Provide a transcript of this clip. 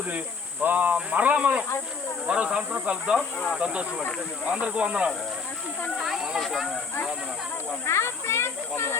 మరలా మనం మరో సంవత్సరం కలుద్దాం. సంతోషం అండి. అందరికీ వందనాలు. అందరికీ వందనాలు. వందనాలు. వందనాలు.